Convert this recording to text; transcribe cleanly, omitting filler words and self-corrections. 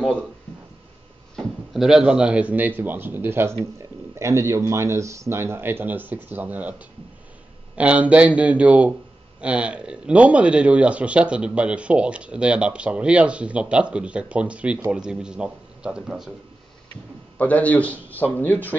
Model. And the red one down here is the native one, so this has an energy of minus 860, something like that. And then they do, normally they do just Rosetta by default. They end up somewhere here, so it's not that good. It's like 0.3 quality, which is not that impressive. But then they use some new trick.